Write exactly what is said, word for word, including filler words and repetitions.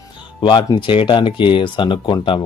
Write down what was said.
వాటిని చేయటానికి సనుక్కుంటాము.